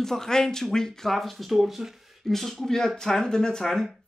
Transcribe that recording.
For ren teori, grafisk forståelse, jamen så skulle vi have tegnet den her tegning.